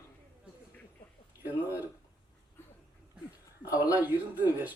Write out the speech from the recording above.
என்ன இருக்கு, அவெல்லாம் இருந்து வேஸ்ட்.